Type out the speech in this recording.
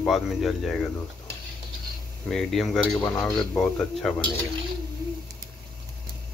बाद में जल जाएगा दोस्तों। मीडियम करके बनाओगे तो बहुत अच्छा बनेगा।